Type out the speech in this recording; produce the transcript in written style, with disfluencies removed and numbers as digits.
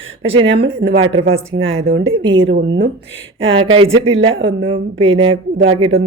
പക്ഷേ നമ്മൾ ഇന്ന് വാട്ടർ ഫാസ്റ്റിംഗ് ആയതുകൊണ്ട് വീറൊന്നും കഴിച്ചിട്ടില്ല, ഒന്നും പിന്നെ ഇതാക്കിയിട്ടൊന്നും.